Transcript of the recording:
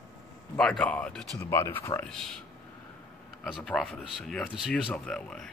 by God to the body of Christ as a prophetess. And you have to see yourself that way.